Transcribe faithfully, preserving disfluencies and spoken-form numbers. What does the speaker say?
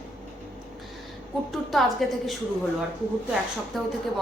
কুট্টুর তো আজকে থেকে শুরু হলো, আর কুহুর তো এক সপ্তাহ থেকে।